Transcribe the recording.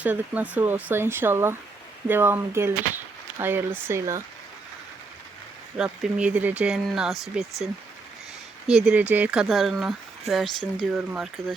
Başladık nasıl olsa inşallah devamı gelir hayırlısıyla. Rabbim yedireceğini nasip etsin. Yedireceği kadarını versin diyorum arkadaşlar.